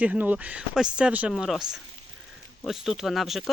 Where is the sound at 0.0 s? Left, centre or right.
Right.